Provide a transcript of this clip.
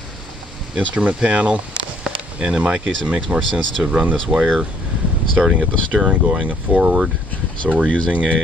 Instrument panel, and in my case it makes more sense to run this wire starting at the stern going forward, so we're using a